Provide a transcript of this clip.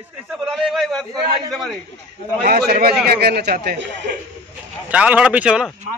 हाँ, शर्मा जी क्या कहना चाहते हैं? चावल थोड़ा पीछे हो ना।